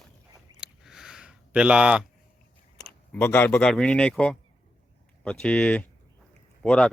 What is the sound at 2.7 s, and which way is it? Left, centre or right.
Speech, centre.